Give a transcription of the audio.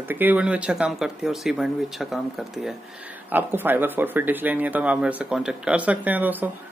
के बैंड भी अच्छा काम करती है और सी बैंड भी अच्छा काम करती है। आपको fibre 4 feet dish लेनी है तो आप मेरे से कांटेक्ट कर सकते हैं दोस्तों।